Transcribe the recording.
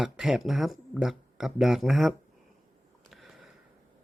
กแถบนะครับ ดักกับดักนะครับ